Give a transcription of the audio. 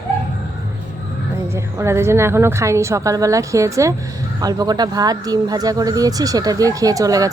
এই যে ওরা দুজনে এখনও খায়নি, সকালবেলা খেয়েছে অল্প কটা ভাত ডিম ভাজা করে দিয়েছি, সেটা দিয়ে খেয়ে চলে গেছে।